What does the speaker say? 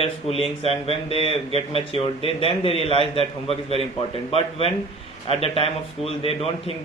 Schoolings and when they get matured, they realize that homework is very important. But when at the time of school they don't think.